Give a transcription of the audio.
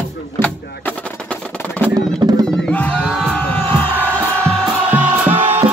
Second down and 13.